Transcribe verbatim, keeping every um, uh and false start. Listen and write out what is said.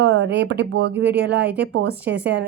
రేపటి భోగి వీడియోలో అయితే పోస్ట్ చేశాను.